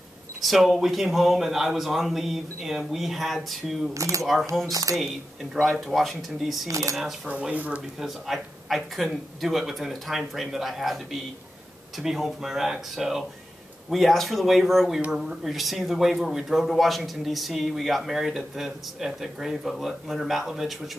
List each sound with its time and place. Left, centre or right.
0.4 s speech: centre
3.9 s speech: right
4.2 s speech: centre
7.2 s speech: right
8.0 s speech: centre